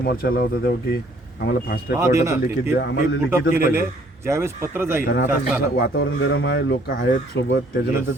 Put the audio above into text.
मोर्चा आला होता तेव्हा की आम्हाला फास्ट ट्रॅक कोर्टाचं लिखित द्या, आम्हाला लिखितच केलेले पाहिजे. ज्यावेळेस पत्र जाईल कारण आता शासनाला. वातावरण गरम आहे, लोक आहेत सोबत, त्याच्यानंतर.